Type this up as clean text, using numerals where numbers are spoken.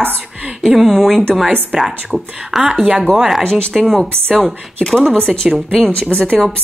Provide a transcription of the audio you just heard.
E muito mais prático. Ah, e agora a gente tem uma opção que quando você tira um print, você tem a opção